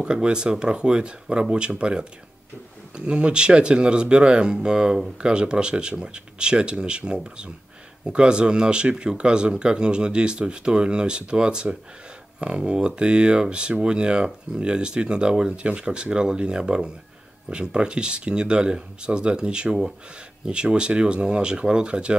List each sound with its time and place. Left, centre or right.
0.0 s speech: centre
3.1 s speech: centre